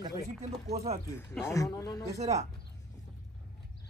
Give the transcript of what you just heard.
Estoy sintiendo cosas aquí. No. ¿Qué será?